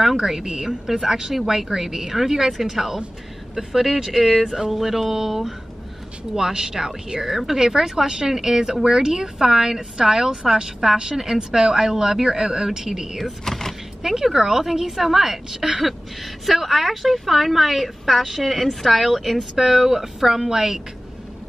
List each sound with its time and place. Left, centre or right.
0.2 s a woman's voice: centre
13.5 s a sound: centre
14.0 s a woman's voice: centre
15.8 s a woman's voice: centre